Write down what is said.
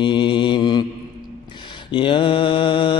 يا.